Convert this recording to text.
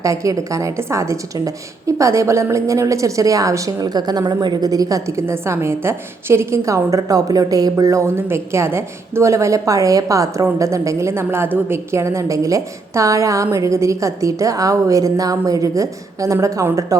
ആക്കി എടുക്കാനായിട്ട് സാധിച്ചിട്ടുണ്ട്. ഇപ്പോൾ അതേപോലെ നമ്മൾ ഇങ്ങനെയുള്ള ചെറിയ ചെറിയ ആവശ്യങ്ങൾക്കൊക്കെ നമ്മൾ മെഴുകുതിരി കത്തിക്കുന്ന സമയത്ത് ശരിക്കും കൗണ്ടർ ടോപ്പിലോ ടേബിളിലോ ഒന്നും വെക്കാതെ ഇതുപോലെ വല്ല പഴയ പാത്രം ഉണ്ടെന്നുണ്ടെങ്കിൽ നമ്മൾ അത് വെക്കുകയാണെന്നുണ്ടെങ്കിൽ താഴെ ആ മെഴുകുതിരി കത്തിയിട്ട് ആ വരുന്ന ആ മെഴുക് നമ്മുടെ കൗണ്ടർ